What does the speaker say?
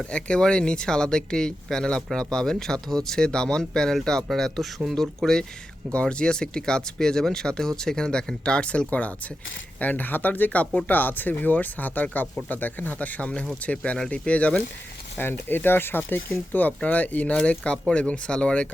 একেবারে নিচে আলাদা একটি প্যানেল আপনারা পাবেন। সাথে হচ্ছে দামান প্যানেলটা আপনারা এত সুন্দর করে গর্জিয়াস একটি কাজ পেয়ে যাবেন। সাথে হচ্ছে এখানে দেখেন টার্সেল করা আছে। অ্যান্ড হাতার যে কাপড়টা আছে ভিউয়ার্স, হাতার কাপড়টা দেখেন, হাতার সামনে হচ্ছে প্যানেলটি পেয়ে যাবেন। অ্যান্ড এটার সাথে কিন্তু আপনারা ইনারের কাপড় এবং সালোয়ারের।